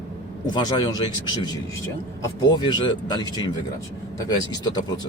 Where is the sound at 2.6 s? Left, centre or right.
Centre.